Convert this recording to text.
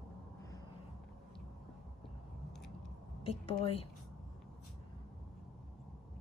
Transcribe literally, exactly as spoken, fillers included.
Big boy.